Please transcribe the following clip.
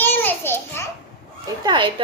এটা।